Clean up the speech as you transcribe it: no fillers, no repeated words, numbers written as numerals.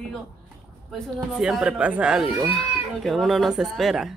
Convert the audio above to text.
Pues uno no sabe lo que Siempre pasa algo que uno no se espera.